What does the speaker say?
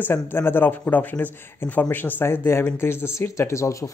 And another good option is information science. They have increased the seats, that is also